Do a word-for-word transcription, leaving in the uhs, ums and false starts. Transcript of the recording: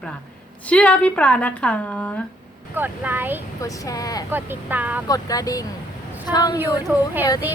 ปลาเชื่อพี่ปลานะคะ กดไลค์ กดแชร์ กดติดตาม กดกระดิ่ง ช่อง YouTube Healthy.